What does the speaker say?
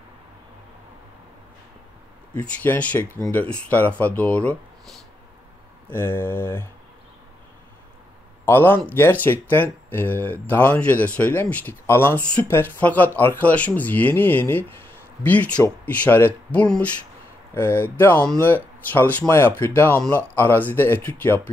Üçgen şeklinde üst tarafa doğru. Alan gerçekten daha önce de söylemiştik. Alan süper, fakat arkadaşımız yeni yeni birçok işaret bulmuş. Devamlı çalışma yapıyor. Devamlı arazide etüt yapıyor.